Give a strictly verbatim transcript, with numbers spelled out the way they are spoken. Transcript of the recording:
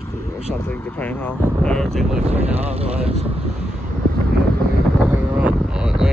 Or something, depending how everything looks right now. Otherwise,